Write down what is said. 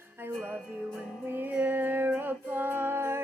I love you when we're apart.